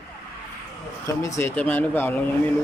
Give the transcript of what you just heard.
ช่องพิเศษจะมาหรือเปล่าเรายังไม่รู้